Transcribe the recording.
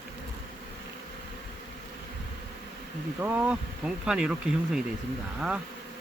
여기도 동판이 이렇게 형성이 되어 있습니다.